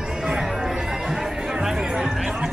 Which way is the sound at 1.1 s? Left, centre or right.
Centre.